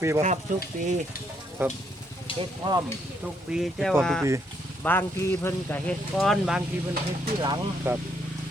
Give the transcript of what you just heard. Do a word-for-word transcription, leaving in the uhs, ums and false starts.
ปีป่ะ ครับทุกปี ครับ เฮ็ดพร้อมทุกปี เฮ็ด แต่ว่า พร้อมทุกปี บางทีเพิ่นก็เฮ็ดก่อน บางทีเพิ่นเฮ็ดที่หลัง ครับ